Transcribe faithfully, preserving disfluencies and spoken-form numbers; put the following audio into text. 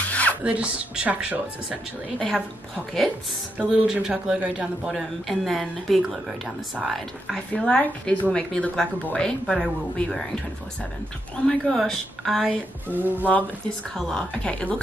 They're just track shorts essentially. They have pockets, the little Gymshark logo down the bottom and then big logo down the side. I feel like these will make me look like a boy, but I will be wearing twenty-four seven. Oh my gosh, I love this color. Okay, it looks